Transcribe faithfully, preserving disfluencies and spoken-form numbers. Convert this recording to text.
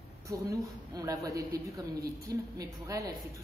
Pour nous, on la voit dès le début comme une victime, mais pour elle, elle s'est